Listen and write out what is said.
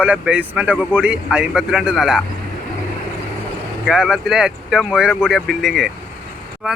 Basement ഒക്കെ കൂടി 52 നില. കേരളത്തിലെ ഏറ്റവും ഉയരം കൂടിയ ബിൽഡിങ്.